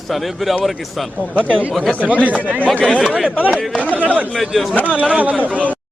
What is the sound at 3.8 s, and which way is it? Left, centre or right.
Speech, left.